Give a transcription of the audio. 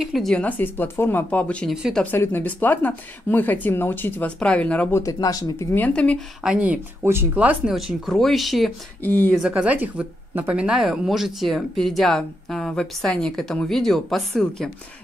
Людей у нас есть платформа по обучению. Все это абсолютно бесплатно. Мы хотим научить вас правильно работать нашими пигментами. Они очень классные, очень кроющие. И заказать их вы, напоминаю, можете, перейдя в описание к этому видео по ссылке.